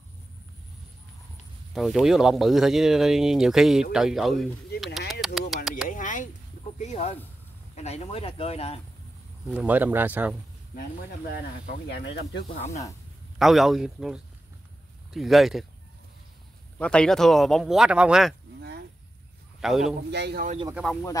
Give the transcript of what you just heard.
Trời, chủ yếu là bông bự thôi chứ nhiều khi trời ơi. Với mình hái nó thưa mà nó dễ hái, nó có ký hơn. Cái này nó mới ra cơi nè. Nó mới đâm ra sao? Nè nó mới đâm ra nè, còn cái vàng này đâm trước của hổng nè. Tao rồi, ghê thiệt. Nó tì nó thưa bông quá trời bông ha. Trời luôn. Bông dây thôi nhưng mà cái bông của người ta.